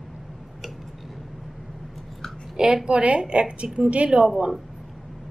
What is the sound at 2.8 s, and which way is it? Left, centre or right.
A woman's voice, right.